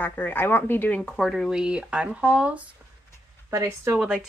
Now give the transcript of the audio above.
I won't be doing quarterly unhauls, but I still would like